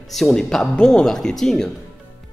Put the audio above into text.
Si on n'est pas bon en marketing,